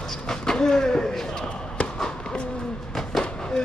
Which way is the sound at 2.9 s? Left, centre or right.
Centre.